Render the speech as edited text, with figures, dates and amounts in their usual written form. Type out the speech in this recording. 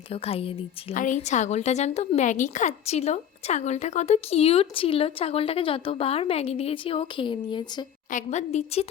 খাইয়ে দিচ্ছিলাম। আর এই ছাগলটা জানো তো ম্যাগি খাচ্ছিল। ছাগলটা কত কিউট ছিল। ছাগলটাকে যতবার ম্যাগি দিয়েছি ও খেয়ে নিয়েছে। একবার দিচ্ছি।